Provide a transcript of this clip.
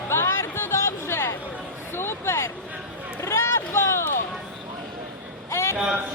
Bardzo dobrze! Super! Brawo!